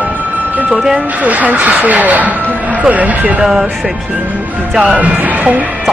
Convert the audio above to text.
就昨天自助餐，其实我个人觉得水平比较普通。早。